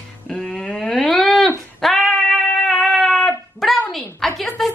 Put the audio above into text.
¡Ah! Brownie. Aquí está.